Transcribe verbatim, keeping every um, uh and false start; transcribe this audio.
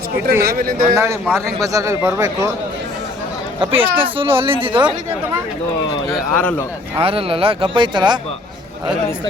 Honnali morning ಬಜಾರಲ್ಲಿ ಬರಬೇಕು. ಅಪ್ಪಿ, ಎಷ್ಟನೇ ಸೂಲು ಅಲ್ಲಿಂದಿದು? ಅದು ಆರಲ್ಲು. ಆರಲ್ಲಲ್ಲ, ಗಬ್ಬ ಐತಲ್ಲ? ಎರಡು ದಿವಸ.